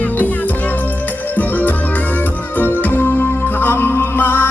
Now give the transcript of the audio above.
คำมา